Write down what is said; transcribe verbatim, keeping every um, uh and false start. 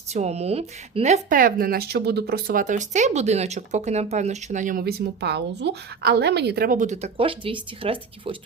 Цьому. Не впевнена, що буду просувати ось цей будиночок, поки, напевно, що на ньому візьму паузу, але мені треба буде також двісті хрестиків ось.